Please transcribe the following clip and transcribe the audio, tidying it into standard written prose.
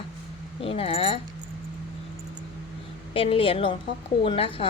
นี่นะ เป็นเหรียญหลวงพ่อคูณนะคะ